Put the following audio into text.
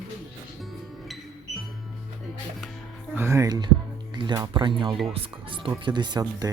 Гель для прання лоск 159.